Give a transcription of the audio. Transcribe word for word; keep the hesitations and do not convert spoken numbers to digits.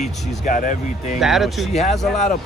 She's got everything. You know, The attitude. She has a lot of.